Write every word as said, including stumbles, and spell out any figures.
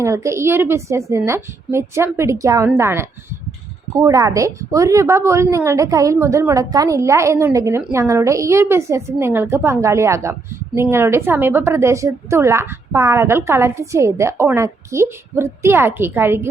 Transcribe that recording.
നിങ്ങൾക്ക് ഈ ഒരു ബിസിനസ്സിൽ നിന്ന് മിച്ചം പിടിക്കാവുന്നതാണ്. കൂടാതെ ഒരു രൂപ പോലും നിങ്ങളുടെ കയ്യിൽ മുതൽ മുടക്കാനില്ല എന്നുണ്ടെങ്കിലും ഞങ്ങളുടെ ഈ ഒരു ബിസിനസ്സിൽ നിങ്ങൾക്ക് പങ്കാളിയാകാം. നിങ്ങളുടെ സമീപ പ്രദേശത്തുള്ള പാളകൾ കളക്ട് ചെയ്ത് ഉണക്കി വൃത്തിയാക്കി കഴുകി.